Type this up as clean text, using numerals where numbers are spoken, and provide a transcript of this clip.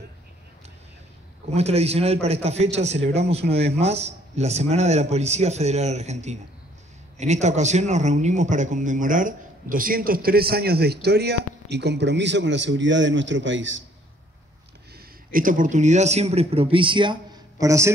Como es tradicional para esta fecha, celebramos una vez más la Semana de la Policía Federal Argentina. En esta ocasión nos reunimos para conmemorar 203 años de historia y compromiso con la seguridad de nuestro país. Esta oportunidad siempre es propicia para hacer